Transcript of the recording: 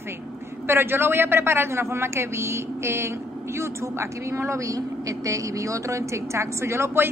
Pero yo lo voy a preparar de una forma que vi en YouTube, aquí mismo lo vi, y vi otro en TikTok. So yo lo voy.